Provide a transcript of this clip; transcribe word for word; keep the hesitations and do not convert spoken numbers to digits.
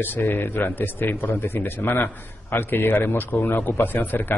Eh, durante este importante fin de semana, al que llegaremos con una ocupación cercana.